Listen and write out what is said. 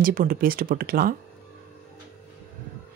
இஞ்சி பூண்டு பேஸ்ட்டு போட்டுக்கலாம்.